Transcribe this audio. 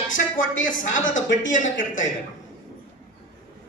ಲಕ್ಷ ಕೋಟಿ ಸಾಲದ ಬಡ್ಡಿಯನ್ನು ಕಟ್ತಾ ಇದ್ದಾರೆ.